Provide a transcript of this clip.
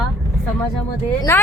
समाजामध्ये. नाही.